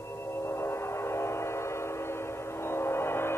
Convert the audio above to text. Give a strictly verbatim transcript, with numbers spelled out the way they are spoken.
(no speech)